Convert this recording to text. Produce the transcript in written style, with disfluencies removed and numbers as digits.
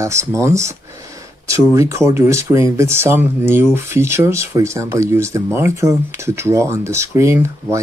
Last month to record your screen with some new features. For example, use the marker to draw on the screen.